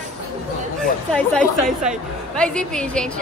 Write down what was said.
Sai, sai, sai, sai. Mas enfim, gente.